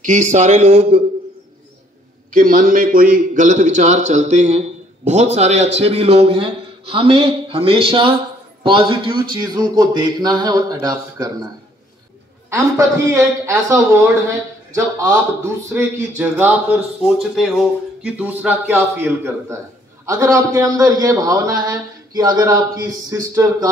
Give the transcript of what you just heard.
कि सारे लोग के मन में कोई गलत विचार चलते हैं, बहुत सारे अच्छे भी लोग हैं। हमें हमेशा पॉजिटिव चीजों को देखना है और अडॉप्ट करना है। एम्पैथी एक ऐसा वर्ड है जब आप दूसरे की जगह पर सोचते हो कि दूसरा क्या फील करता है। अगर आपके अंदर यह भावना है कि अगर आपकी सिस्टर का